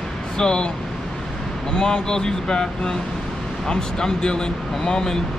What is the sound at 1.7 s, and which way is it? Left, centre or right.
Speech, left.